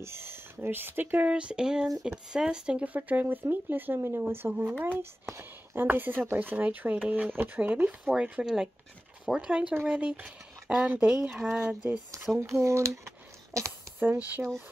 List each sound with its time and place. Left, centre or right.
0.0 s speech: right; by 2.9 s centre
2.9 s a woman's voice: right
12.4 s speech: right
13.9 s speech: right